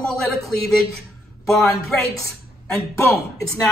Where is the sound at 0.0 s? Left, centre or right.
Centre.